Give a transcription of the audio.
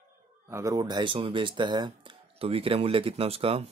अगर वो 250 में बेचता है तो विक्रय मूल्य कितना उसका?